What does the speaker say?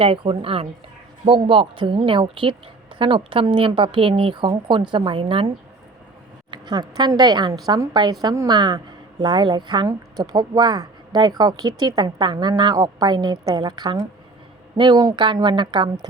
ใจคนอ่าน บ่งบอกถึงแนวคิด ขนบธรรมเนียมประเพณีของคนสมัยนั้น หากท่านได้อ่านซ้ำไปซ้ำมาหลายๆ ครั้งจะพบว่าได้ข้อคิดที่ต่างๆ นานาออกไปในแต่ละครั้ง ในวงการวรรณกรรม